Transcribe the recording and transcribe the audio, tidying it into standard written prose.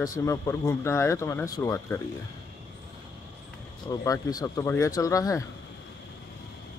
जैसे मैं ऊपर घूमने आया तो मैंने शुरुआत करी है और बाकी सब तो बढ़िया चल रहा है।